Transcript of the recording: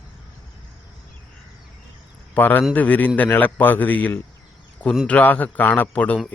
பரந்து விரிந்த நிலப்பகுதியில் குன்றாக காணப்படும்.